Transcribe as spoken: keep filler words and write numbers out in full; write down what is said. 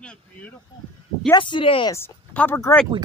Isn't it beautiful? Yes, it is. Papa Greg, we